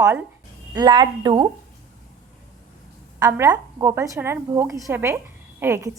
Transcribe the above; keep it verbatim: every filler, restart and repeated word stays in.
ফল, লাড্ডু আমরা গোপাল সোনার ভোগ হিসেবে রেখেছি।